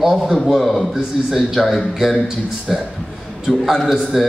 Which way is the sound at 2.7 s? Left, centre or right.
Centre.